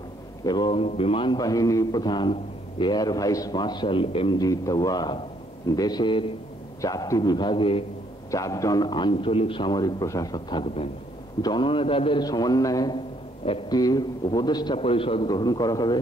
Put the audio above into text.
এবং বিমান বাহিনী প্রধান air vice marshal MG Tawwab. দেশের চারটি বিভাগে চারজন আঞ্চলিক সামরিক প্রশাসক থাকবেন। জননেতাদের সমন্বয়ে একটি উপদেষ্টা পরিষদ গঠন করা হবে।